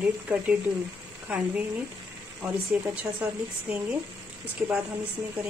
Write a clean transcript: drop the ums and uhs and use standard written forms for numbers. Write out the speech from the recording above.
Cutted khandvi in it और इसे एक अच्छा सा मिक्स देंगे। उसके बाद हम इसमें करेंगे।